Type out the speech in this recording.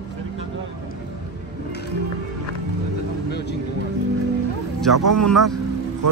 Japon bunlar.